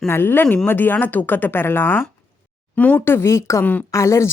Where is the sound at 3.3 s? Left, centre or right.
Left.